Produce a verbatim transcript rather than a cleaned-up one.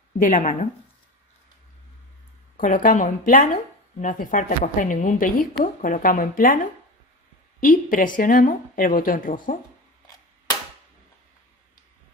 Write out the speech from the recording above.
De la mano. Colocamos en plano, no hace falta coger ningún pellizco, colocamos en plano y presionamos el botón rojo.